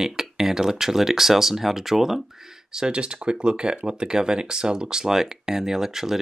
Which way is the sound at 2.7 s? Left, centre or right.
Right.